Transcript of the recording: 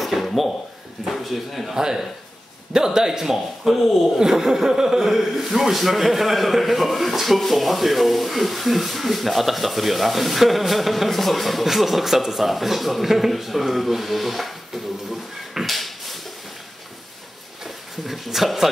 けれども、よろしいですね。はい。では第1問。おお。用意しなきゃいけないじゃないか。ちょっと待てよ。あたふたするよな。そそくさと。そそくさとさ。どうぞどうぞどうぞどうぞ。さ